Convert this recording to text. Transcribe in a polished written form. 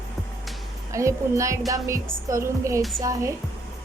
आणि हे पुन्हा एकदा मिक्स करून घ्यायचं आहे.